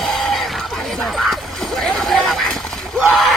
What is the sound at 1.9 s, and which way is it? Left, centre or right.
Speech, centre.